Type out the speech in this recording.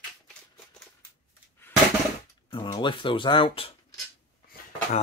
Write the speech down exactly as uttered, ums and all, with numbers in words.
I'm going to lift those out.